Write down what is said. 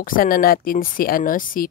Buksan na natin si